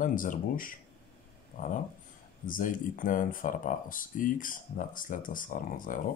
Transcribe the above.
ما نزربوش. Voilà، زائد 2 في 4 أس x ناقص 3 صغر من 0.